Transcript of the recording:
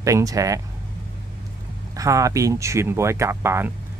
並且下邊全部嘅夾板。